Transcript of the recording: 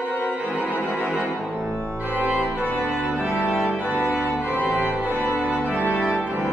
(no speech)